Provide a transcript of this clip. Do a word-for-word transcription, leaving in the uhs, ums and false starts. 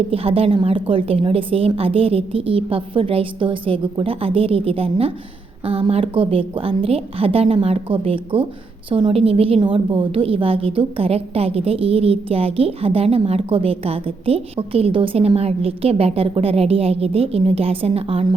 ರೀತಿ ಹದನ ಮಾಡ್ಕೊಳ್ತೇವೆ ನೋಡಿ, ಸೇಮ್ ಅದೇ ರೀತಿ ಈ ಪಫ್ಡ್ ರೈಸ್ ದೋಸೆಗೂ ಕೂಡ ಅದೇ ರೀತಿ ಇದನ್ನು ಮಾಡ್ಕೋಬೇಕು, ಅಂದರೆ ಹದನ ಮಾಡ್ಕೋಬೇಕು. ಸೊ ನೋಡಿ, ನೀವಿಲ್ಲಿ ನೋಡ್ಬೋದು ಇವಾಗ ಇದು ಕರೆಕ್ಟಾಗಿದೆ. ಈ ರೀತಿಯಾಗಿ ಹದನ ಮಾಡ್ಕೋಬೇಕಾಗತ್ತೆ. ಓಕೆ, ಇಲ್ಲಿ ದೋಸೆನ ಮಾಡಲಿಕ್ಕೆ ಬ್ಯಾಟರ್ ಕೂಡ ರೆಡಿಯಾಗಿದೆ. ಇನ್ನು ಗ್ಯಾಸನ್ನು ಆನ್.